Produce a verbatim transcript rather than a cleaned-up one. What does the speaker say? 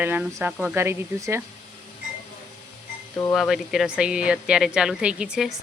કારેલાનું શાક વઘારી દીધું છે. તો આવી રીતે રસોઈ અત્યારે ચાલુ થઈ ગઈ છે.